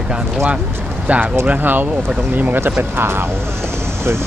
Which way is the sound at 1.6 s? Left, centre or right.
Right.